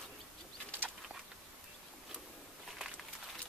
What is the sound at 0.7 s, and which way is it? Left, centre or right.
Bird, right.